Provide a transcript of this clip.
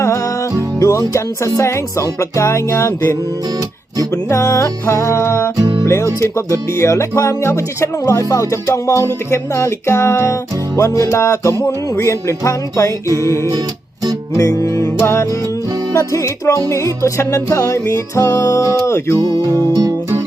ดวงจันทร์สะแสงส่องประกายงามเด่น อยู่บนหน้าผาเปลวเทียนความโดดเดี่ยวและความเหงาก็จะฉันลงลอยเฝ้าจับจ้องมองดูแต่เข็มนาฬิกา วันเวลาก็หมุนเวียนเปลี่ยนผันไปอีก หนึ่งวัน นาทีตรงนี้ตัวฉันนั้นเคยมีเธออยู่